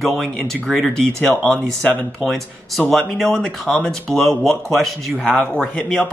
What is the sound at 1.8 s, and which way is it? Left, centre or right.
Speech, left.